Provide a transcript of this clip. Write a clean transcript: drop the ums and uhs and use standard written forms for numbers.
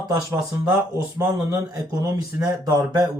Antlaşması'nda Osmanlı'nın ekonomisine darbe.